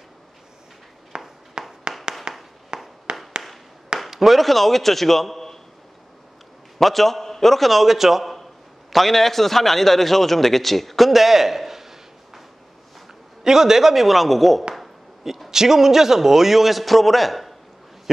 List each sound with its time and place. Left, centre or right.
1.1 s a sound: centre
4.1 s a man's voice: centre
6.8 s a man's voice: centre